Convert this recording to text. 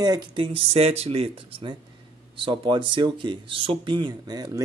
É que tem 7 letras, né? Só pode ser o quê? Sopinha, né?